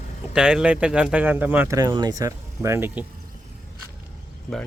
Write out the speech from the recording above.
టైర్లు అయితే గంత గంత మాత్రమే ఉన్నాయి సార్ బండికి. బండి.